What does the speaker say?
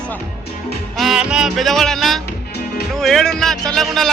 అన్న బెజవాడ అన్న, నువ్వు ఏడున్నా చల్లగుండా.